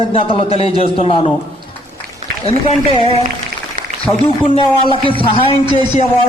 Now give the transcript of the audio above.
కృతజ్ఞతలు తెలియజేస్తున్నాను. ఎందుకంటే చదువుకునే వాళ్ళకి సహాయం చేసేవాడు.